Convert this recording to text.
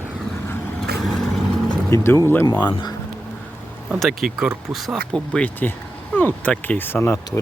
Іду в лиман. Отакі корпуса побиті. Ну, такий санаторій.